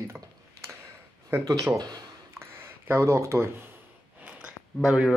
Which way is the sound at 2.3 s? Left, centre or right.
Right.